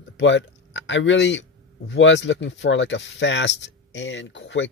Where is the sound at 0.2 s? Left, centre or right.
Left.